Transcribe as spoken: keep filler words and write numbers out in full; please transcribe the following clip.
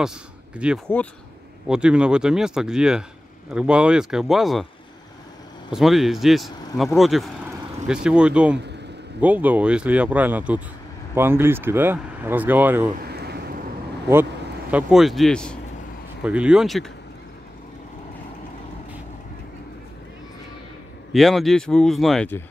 Где вход, вот именно в это место, где рыболовецкая база. Посмотрите, здесь напротив гостевой дом Голдова, если я правильно тут по-английски, да, разговариваю. Вот такой здесь павильончик. Я надеюсь, вы узнаете.